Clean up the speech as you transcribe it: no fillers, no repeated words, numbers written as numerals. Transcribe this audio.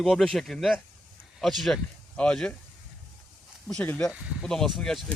Goble şeklinde açacak ağacı. Bu şekilde budamasını gerçekleştirecek.